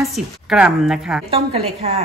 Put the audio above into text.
50 กรัมนะคะ ต้มกันเลยค่ะ